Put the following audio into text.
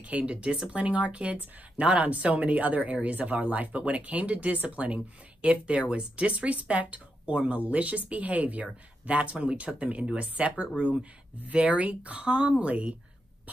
Came to disciplining our kids, not on so many other areas of our life, but when it came to disciplining, if there was disrespect or malicious behavior, that's when we took them into a separate room very calmly.